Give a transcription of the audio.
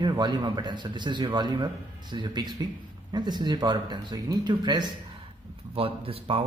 Your volume up button. So this is your volume up, this is your Bixby, and this is your power button. So you need to press this power.